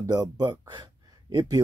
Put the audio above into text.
The book. If you